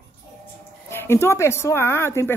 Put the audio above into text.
Então a pessoa A, tem